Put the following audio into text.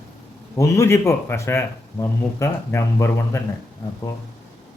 ഒന്നുമില്ല ഇപ്പോൾ. പക്ഷേ മമ്മൂക്ക നമ്പർ 1 തന്നെ. അപ്പോൾ.